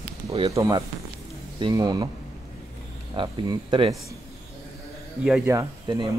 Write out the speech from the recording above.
Voy a tomar pin 1 a pin 3 y allá tenemos.